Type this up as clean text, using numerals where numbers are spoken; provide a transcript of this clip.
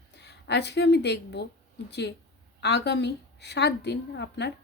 আজকে আমি দেখব যে আগামী 7 দিন আপনার।